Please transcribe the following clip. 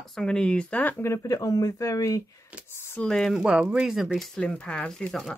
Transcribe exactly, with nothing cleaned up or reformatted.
So I'm going to use that. I'm going to put it on with very slim, well, reasonably slim pads. These aren't that